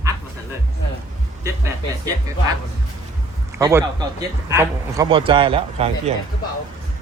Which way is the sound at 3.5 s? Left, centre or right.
Centre.